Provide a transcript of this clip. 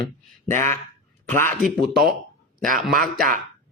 นะฮะพระที่ปุโตะนะมักจะ